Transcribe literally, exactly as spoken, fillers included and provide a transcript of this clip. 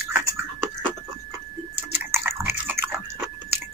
(no speech)